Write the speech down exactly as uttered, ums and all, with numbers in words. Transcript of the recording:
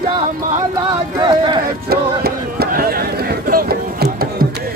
माला के।